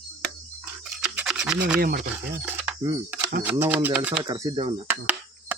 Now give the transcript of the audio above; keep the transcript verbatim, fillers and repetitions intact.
ನೀನು ಏನು ಮಾಡ್ಕೊಂತೀಯ? ಹ್ಞೂ, ನನ್ನ ಒಂದು ಎರಡು ಸಲ ಕರೆಸಿದ್ದೆ ಅವನ್ನ.